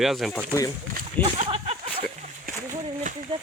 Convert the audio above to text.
В'язуємо, пакуємо і Григорівна, пізде.